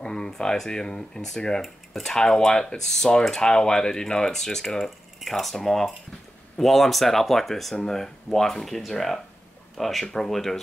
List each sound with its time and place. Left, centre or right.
0.0 s speech: centre